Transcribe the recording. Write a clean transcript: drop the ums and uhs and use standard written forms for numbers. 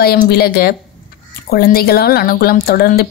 பயம் விலக குழந்தைகளால் அனுகூலம் தொடர்ந்து.